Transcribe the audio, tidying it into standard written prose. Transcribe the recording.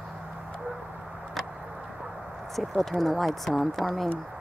Let's see if they'll turn the lights on for me.